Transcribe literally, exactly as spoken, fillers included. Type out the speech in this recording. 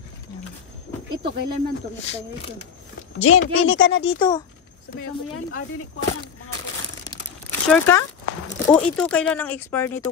Ito, kailan man itong expiration? Jin, pili ka na dito. Gusto mo yan? Ah, dili ko anang mga Sure ka? O ito, kailan ang expire nito?